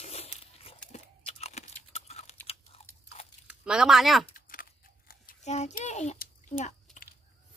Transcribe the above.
Mời các bạn nha. Chào chứ anh ạ.